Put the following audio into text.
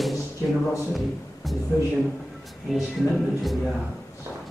His generosity, his vision, and his commitment to the arts.